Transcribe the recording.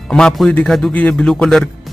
मैं आपको ये दिखा दूं कि ये ब्लू कलर।